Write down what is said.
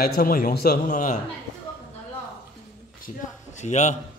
Txhob muaj yoov xwb hnub no na. Tsis yog.